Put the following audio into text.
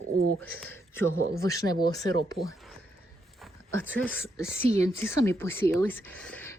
У цього вишневого сиропу. А це сіянці самі посіялись.